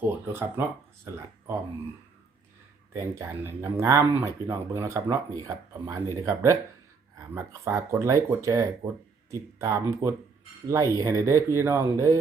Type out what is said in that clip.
โพดด้วยครับเนาะสลัดอ้อม แต่งจานงามๆให้พี่น้องเบิ่งนะครับเนาะนี่ครับประมาณนี้นะครับเด้อ มักฝากกดไลค์กดแชร์กดติดตามกดไลค์ให้หน่อยเด้อพี่น้องเด้อ